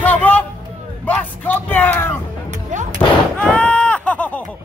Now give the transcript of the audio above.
Come up, must come down. Oh!